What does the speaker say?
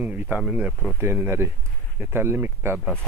Vitamin ve proteinleri yeterli miktarda.